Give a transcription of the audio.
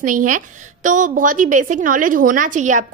नहीं है, तो बहुत ही बेसिक नॉलेज होना चाहिए आपको।